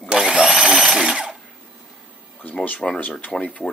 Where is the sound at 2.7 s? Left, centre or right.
Left.